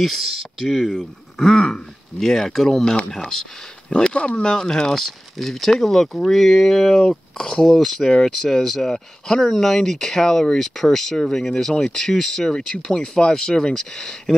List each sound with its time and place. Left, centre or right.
0.0 s speech: centre
3.9 s speech: left; by 7.0 s centre
7.0 s speech: centre